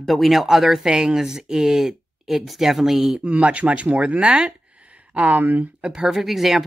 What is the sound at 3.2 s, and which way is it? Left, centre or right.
Speech, right.